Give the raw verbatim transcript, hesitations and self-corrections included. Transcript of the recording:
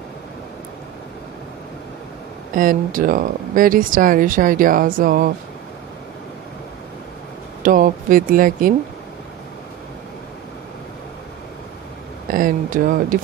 and uh, very stylish ideas of top with legging and uh, different.